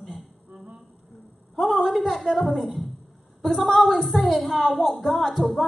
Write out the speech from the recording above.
Hold on, let me back that up a minute. Because I'm always saying how I want God to run.